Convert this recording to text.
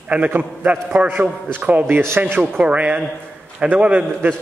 And that's partial, is called the Essential Quran. And the one that's